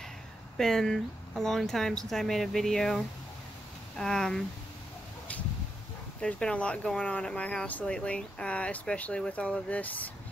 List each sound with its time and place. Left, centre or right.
0.6 s speech: centre
4.0 s speech: centre
6.2 s speech: centre